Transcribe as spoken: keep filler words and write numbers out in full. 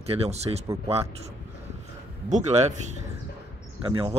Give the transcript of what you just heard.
Ele é um seis por quatro bug leve, caminhão.